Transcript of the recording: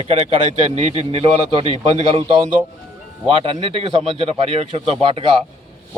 ఎక్కడెక్కడైతే నీటి నిల్వలతోటి ఇబ్బంది కలుగుతూ ఉందో వాటన్నిటికీ సంబంధించిన పర్యవేక్షణతో పాటుగా.